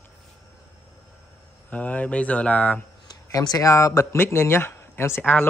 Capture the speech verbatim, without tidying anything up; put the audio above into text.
Đấy, bây giờ là em sẽ bật mic lên nhá. Em sẽ alo.